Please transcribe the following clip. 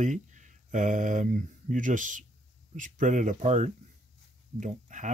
You just spread it apart. You don't have